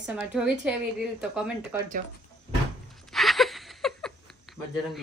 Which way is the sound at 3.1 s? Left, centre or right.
Centre.